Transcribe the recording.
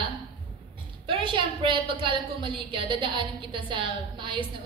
Pero syempre, pagka alam ko mali ka, dadaanin kita sa maayos na.